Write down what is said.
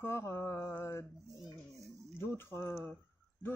Encore d'autres.